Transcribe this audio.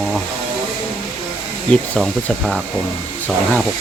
22 พฤษภาคม